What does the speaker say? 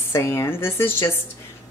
Sand. This is just